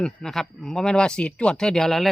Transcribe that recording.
นะครับบ่แม่นว่าสีดจวดเท่าเดียวแล้ว